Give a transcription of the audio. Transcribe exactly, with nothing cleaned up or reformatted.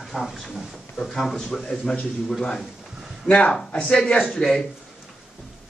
Accomplish enough, or accomplish as much as you would like. Now, I said yesterday.